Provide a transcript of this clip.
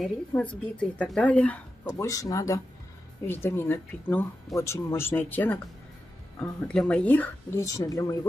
Ритмы сбиты и так далее. Побольше надо витаминов пить. Ну, очень мощный оттенок. Для моих, лично для моего.